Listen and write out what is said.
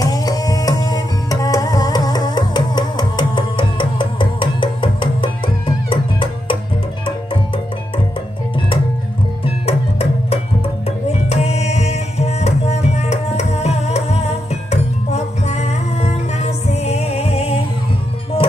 (no speech)